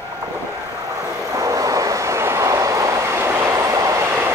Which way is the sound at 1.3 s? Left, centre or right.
Right.